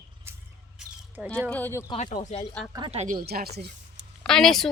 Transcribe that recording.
તો જો. કેવો જો કાંટો છે, આ કાંટા જેવો ઝાડ છે જો. આને શું?